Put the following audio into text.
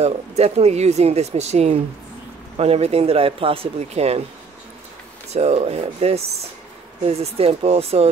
So definitely using this machine on everything that I possibly can. So I have this. There's a stamp also.